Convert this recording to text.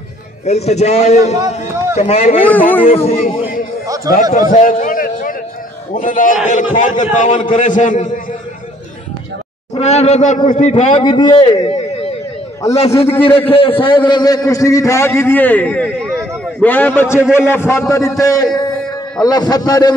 इल्तिजा है, कमाल मेहरबानी होसी। डॉक्टर साहब उन्हें नाल दिल खोल के तावन करे सन। हुसैन रजा कुश्ती ठा की दिए, अल्लाह जिंदगी रखे। सैयद रजा कुश्ती भी ठा की दिए। दुआएं बच्चे को अल्लाह फातह दिते, अल्लाह फतह दे।